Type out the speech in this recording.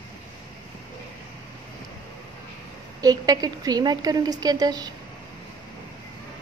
एक packet cream add करूँगी इसके अंदर।